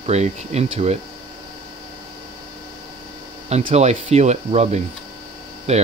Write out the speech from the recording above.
Brake into it until I feel it rubbing. There.